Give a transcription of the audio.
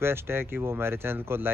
Request है कि वो हमारे चैनल को लाइक।